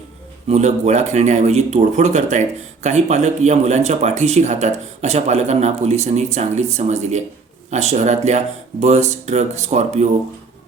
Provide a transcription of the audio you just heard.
मुलं गोळा खेळण्याऐवजी तोडफोड करतायत. काही पालक या मुलांच्या पाठीशी राहतात. अशा पालकांना पोलिसांनी चांगलीच समज दिली आहे. आज शहरातल्या बस, ट्रक, स्कॉर्पिओ.